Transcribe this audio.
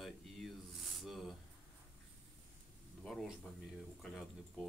І з варожбамі ў калядны пост.